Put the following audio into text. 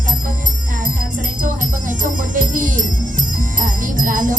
การเบิ่งการแสดงโชว์ให้เบิ่งให้ชมบนเวที มีเรื่อง